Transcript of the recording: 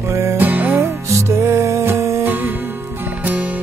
Where I stay.